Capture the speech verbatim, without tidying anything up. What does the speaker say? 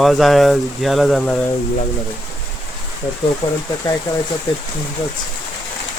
जा घ्यायला जाणार आहे, लागणार आहे. तर तोपर्यंत काय करायचं ते बस.